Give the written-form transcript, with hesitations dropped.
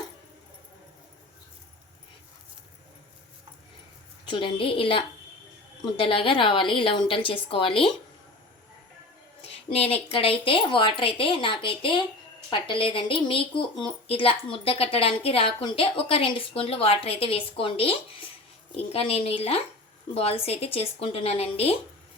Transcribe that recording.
చూడండి, ఇలా ముద్దలాగా రావాలి. ఇలా ఉంటలు చేసుకోవాలి. నేను ఎక్కడైతే వాటర్ అయితే నాకైతే పట్టలేదండి. మీకు ఇలా ముద్ద కట్టడానికి రాకుంటే ఒక 2 స్పూన్లు వాటర్ అయితే వేసుకోండి. ఇంకా నేను ఇలా బాల్స్ అయితే చేసుకుంటున్నానండి.